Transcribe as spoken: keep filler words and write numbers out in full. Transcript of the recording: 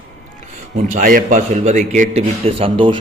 உன் சாயப்பா சொல்வதை கேட்டுவிட்டு சந்தோஷ.